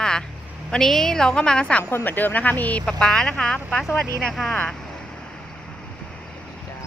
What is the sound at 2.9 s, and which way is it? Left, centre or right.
Speech, centre.